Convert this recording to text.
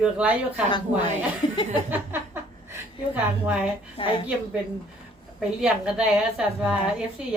ถูกหลายอยู่ข้างห้วย อยู่ข้างห้วย ไอ้กิมเป็นไปเลี้ยงก็ได้ อาจารย์ว่า FC.